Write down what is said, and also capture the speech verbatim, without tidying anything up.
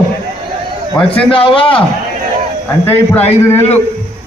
వచ్చిందా అవ్వా? అంటే ఇప్పుడు ఐదు నెలలు.